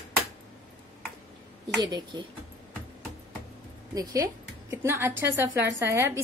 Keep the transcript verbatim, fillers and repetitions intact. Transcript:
ये देखिए, देखिए कितना अच्छा सा फ्लावर्स आया है। अब।